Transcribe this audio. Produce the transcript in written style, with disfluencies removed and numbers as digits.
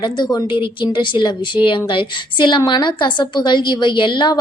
நடந்து கொண்டிருக்கின்ற சில விஷயங்கள், சில மனக்கசப்புகள் இவை எல்லா.